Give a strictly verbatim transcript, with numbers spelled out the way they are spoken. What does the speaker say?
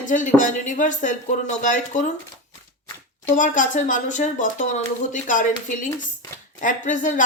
Angel, divine universe, help করুন ও guide করুন। তোমার কাছের মানুষের বর্তমান অনুভূতি, current feelings at present.